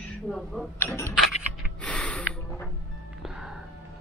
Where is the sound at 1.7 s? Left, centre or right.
Left.